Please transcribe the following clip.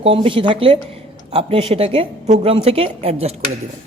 কম বেশি থাকলে আপনি সেটাকে প্রোগ্রাম থেকে অ্যাডজাস্ট করে দিবেন।